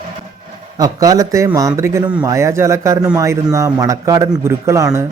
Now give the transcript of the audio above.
അക്കാലത്തെ മാന്ത്രികനും മായാജാലക്കാരനുമായിരുന്ന മണക്കാടൻ ഗുരുക്കളാണ്